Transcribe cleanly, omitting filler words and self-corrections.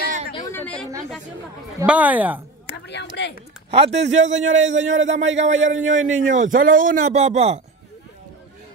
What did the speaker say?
Vaya. Atención, señores y señores, damas y caballeros, niños y niños. Solo una, papá.